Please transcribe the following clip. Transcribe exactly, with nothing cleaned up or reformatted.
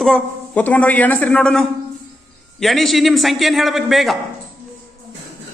ಕೂತ್ಕೊಂಡು ಹೋಗಿ ಎಣಸ್ರಿ ನೋಡೋಣ. ಎಣಿಸಿ ನಿಮ್ಮ ಸಂಖ್ಯೆಯನ್ನು ಹೇಳ್ಬೇಕು ಬೇಗ.